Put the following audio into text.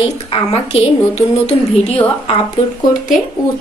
আমাকে নতুন নতুন ভিডিও আপলোড করতে।